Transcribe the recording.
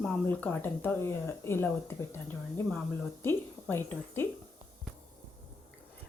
మామూలు కాటన్తో ఇలా ఒత్తి పెట్టాను చూడండి, మామూలు ఒత్తి, వైట్ ఒత్తి.